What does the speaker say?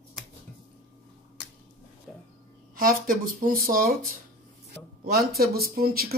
Half tablespoon salt, 1 tablespoon chicken.